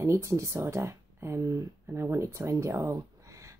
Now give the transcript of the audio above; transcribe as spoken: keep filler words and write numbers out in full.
an eating disorder, um, and I wanted to end it all.